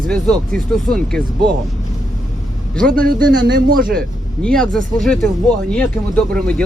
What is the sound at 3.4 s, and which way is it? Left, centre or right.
Speech, right.